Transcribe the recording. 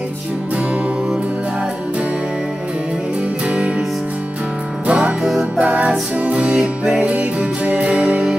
You moonlight ladies, rock-a-bye, sweet baby Jane.